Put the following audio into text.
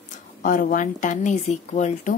Or 1 ton is equal to